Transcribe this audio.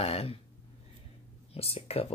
Just a couple.